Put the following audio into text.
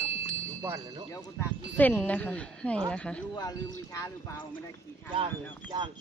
อยู่บ้านเลยเนาะ เส้นนะคะ ให้นะคะ รู้ว่าลืมวิชาหรือเปล่าไม่ได้ขี่ช้าง จ้างจ้าง